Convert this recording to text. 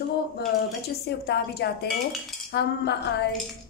तो वो बच्चे उससे उकता भी जाते हैं। हम।